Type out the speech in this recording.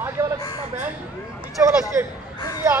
आगे वाला घुटना बैंड, पीछे वाला स्ट्रेट। फिर ये।